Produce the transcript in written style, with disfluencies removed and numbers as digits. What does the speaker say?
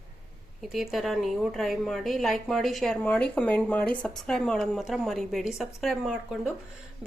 ಇದೇ ಥರ ನೀವು ಟ್ರೈ ಮಾಡಿ, ಲೈಕ್ ಮಾಡಿ, ಶೇರ್ ಮಾಡಿ, ಕಮೆಂಟ್ ಮಾಡಿ, ಸಬ್ಸ್ಕ್ರೈಬ್ ಮಾಡೋದು ಮಾತ್ರ ಮರಿಬೇಡಿ. ಸಬ್ಸ್ಕ್ರೈಬ್ ಮಾಡಿಕೊಂಡು.